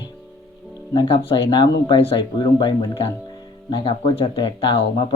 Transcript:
นะครับ ใส่น้ำลงไปใส่ปุ๋ยลงไปเหมือนกัน นะครับ ก็จะแตกตาออกมา